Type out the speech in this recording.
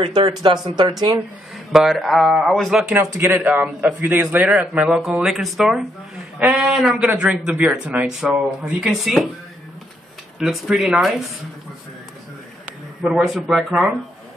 3rd, 2013. But I was lucky enough to get it a few days later at my local liquor store. And I'm gonna drink the beer tonight. So as you can see, it looks pretty nice. Budweiser Black Crown.